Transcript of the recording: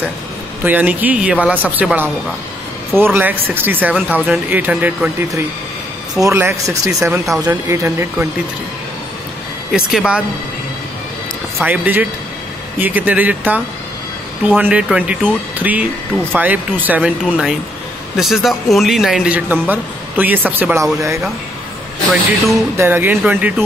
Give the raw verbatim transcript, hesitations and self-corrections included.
है, तो यानी कि ये वाला सबसे बड़ा होगा, four lakh sixty seven thousand eight hundred twenty three, four lakh sixty seven thousand eight hundred twenty three. इसके बाद फाइव डिजिट, ये कितने डिजिट था? Two hundred twenty two three two five two seven two nine. This is the only nine digit number, तो ये सबसे बड़ा हो जाएगा। Twenty two, then again twenty two.